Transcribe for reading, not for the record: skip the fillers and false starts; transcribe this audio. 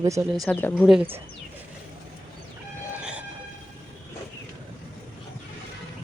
চলে, ছাদটা ভরে গেছে।